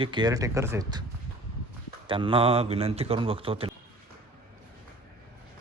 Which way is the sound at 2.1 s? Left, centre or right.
Centre.